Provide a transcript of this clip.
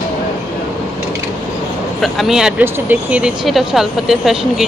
আমি অ্যাড্রেসটা দেখিয়ে দিচ্ছি, এটা হচ্ছে আলফাতে ফ্যাশন।